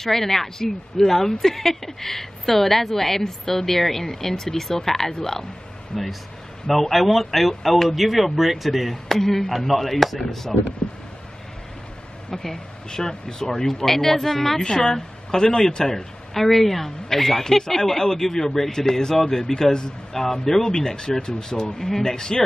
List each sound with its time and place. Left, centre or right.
0.0 s speech: centre
12.3 s speech: centre